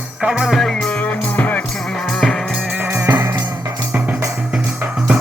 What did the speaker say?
கவலையே உனக்கு.